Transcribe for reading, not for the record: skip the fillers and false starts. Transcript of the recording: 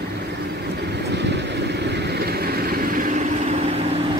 (no speech)